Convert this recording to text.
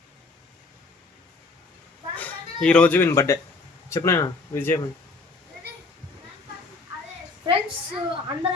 ఈరోజు వీని బర్త్డే. చెప్పినా విజయ్. ఫ్రెండ్స్ అందరూ.